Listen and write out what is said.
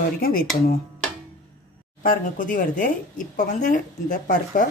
வரைக்கும் வெயிட் பண்ணுவோம். பாருங்கள், கொதி வருது. இப்போ வந்து இந்த பருப்பை